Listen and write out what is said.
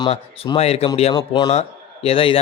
சும்மா இருக்க முடியாமல் போனோம். ஏதோ இதான்.